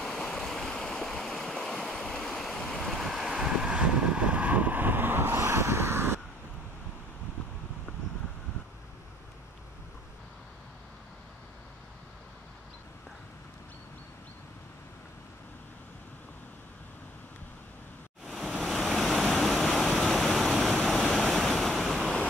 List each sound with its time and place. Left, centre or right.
0.0 s stream: centre
2.2 s waves: centre
2.9 s waves: centre
3.4 s vehicle: centre; by 5.4 s right
5.4 s vehicle: right
18.2 s pink noise: centre
21.9 s waves: centre